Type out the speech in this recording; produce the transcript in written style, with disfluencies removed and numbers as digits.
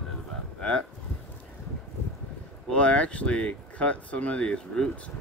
About that. Well, I actually cut some of these roots